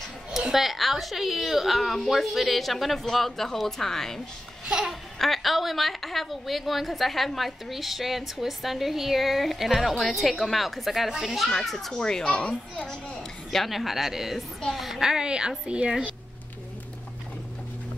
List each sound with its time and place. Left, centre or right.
0.5 s a woman's voice: centre
4.6 s babbling: centre
5.2 s a woman's voice: centre
13.5 s a woman's voice: centre; by 15.9 s right